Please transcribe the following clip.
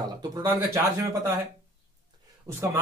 तो प्रोटॉन का चार्ज हमें पता है, उसका।